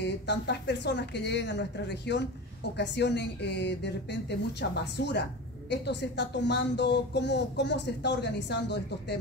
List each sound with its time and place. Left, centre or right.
0.0 s speech: left